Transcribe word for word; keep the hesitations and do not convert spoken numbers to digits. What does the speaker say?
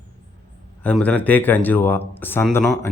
அது பார்த்தீங்கன்னா தேக்கு அஞ்சு ரூபா, சந்தனம்.